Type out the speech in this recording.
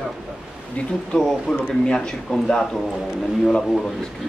Di tutto quello che mi ha circondato nel mio lavoro di